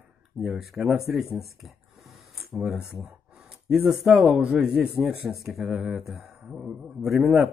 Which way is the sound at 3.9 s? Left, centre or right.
Centre.